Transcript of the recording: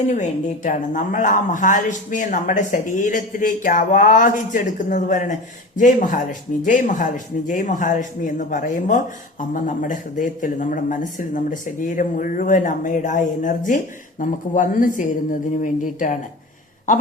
വേണ്ടിയിട്ടാണ്. നമ്മൾ ആ മഹാലക്ഷ്മിയെ നമ്മുടെ ശരീരത്തിലേക്ക് ആവാഹിച്ചെടുക്കുന്നത് പോലെയാണ് ജയ് മഹാലക്ഷ്മി, ജയ് മഹാലക്ഷ്മി, ജയ് മഹാലക്ഷ്മി എന്ന് പറയുമ്പോൾ അമ്മ നമ്മുടെ ഹൃദയത്തിൽ, നമ്മുടെ മനസ്സിൽ, നമ്മുടെ ശരീരം മുഴുവൻ അമ്മയുടെ ആ എനർജി നമുക്ക് വന്നു ചേരുന്നതിന് വേണ്ടിയിട്ടാണ്.